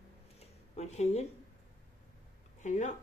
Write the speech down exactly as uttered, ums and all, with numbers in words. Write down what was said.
ونحيد بحال.